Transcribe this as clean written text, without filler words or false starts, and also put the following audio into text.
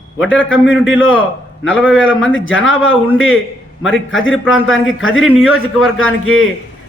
వడ్డెర కమ్యూనిటీలో 40,000 మంది జనాభా ఉండి మరి కదిరి ప్రాంతానికి, కదిరి నియోజకవర్గానికి